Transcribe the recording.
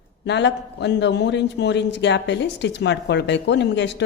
ನಾಲ್ಕು ಒಂದು 3 inch 3 inch ಗ್ಯಾಪಲ್ಲಿ ಸ್ಟಿಚ್ ಮಾಡ್ಕೊಳ್ಬೇಕು. ನಿಮಗೆ ಎಷ್ಟು.